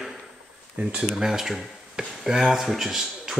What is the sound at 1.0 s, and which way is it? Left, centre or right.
Speech, centre.